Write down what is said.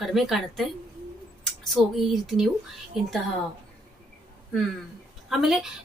ಕಡಿಮೆ ಕಾಣುತ್ತೆ. ಸೊ ಈ ರೀತಿ ನೀವು ಇಂತಹ ಆಮೇಲೆ.